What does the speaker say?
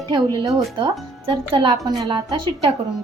ठेवलेलं होतं. तर चला आपण याला आता शिट्ट्या करून.